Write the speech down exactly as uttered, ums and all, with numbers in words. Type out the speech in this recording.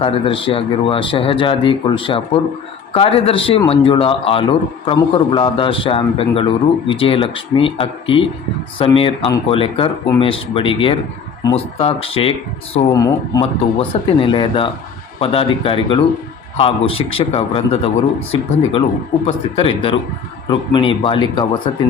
ಕಾರ್ಯದರ್ಶಿಯಾಗಿರುವ ಶೆಹಜಾದಿ ಕುಲ್ಶಾಪುರ್, ಕಾರ್ಯದರ್ಶಿ ಮಂಜುಳಾ ಆಲೂರ್, ಪ್ರಮುಖರುಗಳಾದ ಶ್ಯಾಮ್ ಬೆಂಗಳೂರು, ವಿಜಯಲಕ್ಷ್ಮಿ ಅಕ್ಕಿ, ಸಮೀರ್ ಅಂಕೋಲೆಕರ್, ಉಮೇಶ್ ಬಡಿಗೇರ್, ಮುಸ್ತಾಕ್ ಶೇಖ್, ಸೋಮು ಮತ್ತು ವಸತಿ ನಿಲಯದ ಪದಾಧಿಕಾರಿಗಳು ಹಾಗೂ ಶಿಕ್ಷಕ ವೃಂದದವರು, ಸಿಬ್ಬಂದಿಗಳು ಉಪಸ್ಥಿತರಿದ್ದರು. ರುಕ್ಮಿಣಿ ಬಾಲಿಕಾ ವಸತಿ.